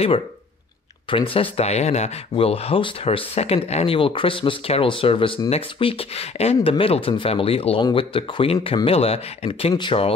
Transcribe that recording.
Labor. Princess Diana will host her second annual Christmas carol service next week, and the Middleton family, along with the Queen Camilla and King Charles,